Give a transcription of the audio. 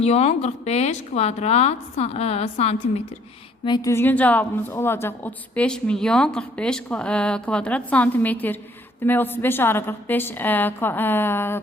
Milyon 45 kvadrat santimetr. Demək, düzgün cavabımız olacaq 35 milyon 45 kvadrat santimetr. Demək, 35 arı 45.